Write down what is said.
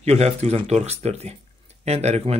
You'll have to use an Torx 30. And I recommend